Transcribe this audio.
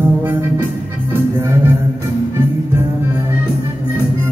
Jadi idaman.